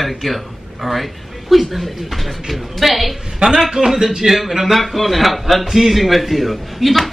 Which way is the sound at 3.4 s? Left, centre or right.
Right.